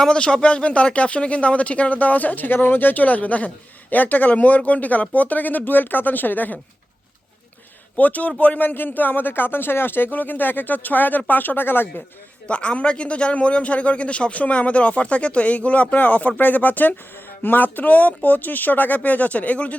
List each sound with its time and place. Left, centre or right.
0.0 s speech: centre; by 6.6 s left
7.9 s speech: left
12.5 s a man's voice: left